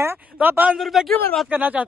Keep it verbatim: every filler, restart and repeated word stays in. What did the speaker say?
तो आप पाँच सौ रुपया क्यों बर्बाद करना चाहते?